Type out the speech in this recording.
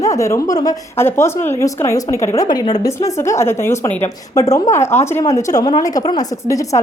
அதை ரொம்ப ரொம்ப அதை பர்சனல் யூஸ்க்கு நான் யூஸ் பண்ணி கூட, பட் என்னோட பிஸ்னஸுக்கு அதை நான் யூஸ் பண்ணிட்டேன். பட் ரொம்ப ஆச்சரியமாக இருந்துச்சு. ரொம்ப நாளைக்கு அப்புறம் நான் 6 டிஜிட்.